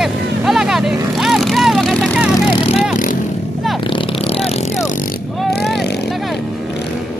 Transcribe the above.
Hala ka ni. Okay, maganda ka. Okay, kaya. Hala. Let's go. Alright, hala ka.